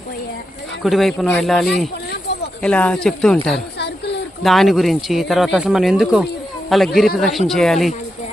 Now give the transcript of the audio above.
కుడివైపున వెళ్ళాలి, ఇలా చెప్తూ ఉంటారు. దాని గురించి, తర్వాత అసలు మనం ఎందుకు అలా గిరి ప్రదక్షిణ చేయాలి.